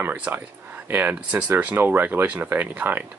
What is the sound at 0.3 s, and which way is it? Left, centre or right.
Speech, right.